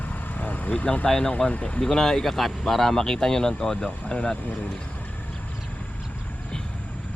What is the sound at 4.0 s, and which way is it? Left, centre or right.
Speech, left.